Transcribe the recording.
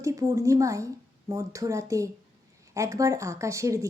প্রতি পূর্ণিমায় মধ্যরাতে একবার আকাশের দিকে।